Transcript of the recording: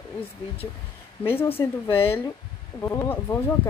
os vídeos. Mesmo sendo velho, vou jogar.